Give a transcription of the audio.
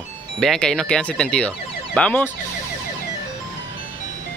Vean que ahí nos quedan 72. Vamos.